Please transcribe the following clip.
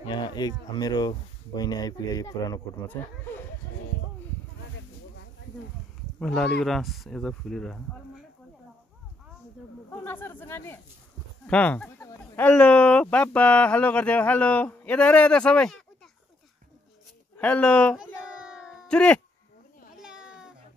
यहाँ एक मेरो बहिनी आइपुग्यो यो पुरानो कोटमा चाहिँ। लाली गुराँस यता फुलिरह। कहाँ? हेलो बाबा, हेलो गरिदियो, हेलो। यता हेर, यता सबै। हेलो चुरी।